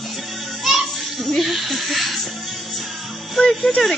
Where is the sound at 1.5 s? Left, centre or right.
Centre.